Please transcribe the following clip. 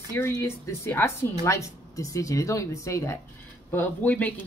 Serious decision. I seen life decision. It don't even say that. But avoid making